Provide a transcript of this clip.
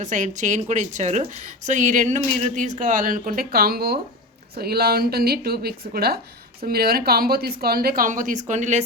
Side chain కూడా ఇచ్చారు. So ఈ రెండు మీరు తీసుకోవాలనుకుంటే కాంబో సో ఇలా ఉంటుంది, టూ పిక్స్ కూడా. సో మీరు ఎవరైనా కాంబో తీసుకోవాలంటే కాంబో తీసుకోండి, లేదు.